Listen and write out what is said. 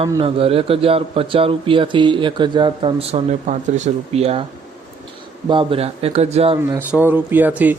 જામનગર 1050 રૂપિયાથી 1335 રૂપિયા. બાબરા 1100 રૂપિયાથી.